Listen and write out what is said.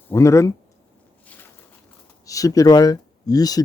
오늘은 11월